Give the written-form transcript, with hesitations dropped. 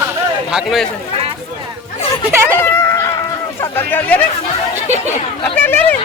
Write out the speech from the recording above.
ভাগ লৈ আছে।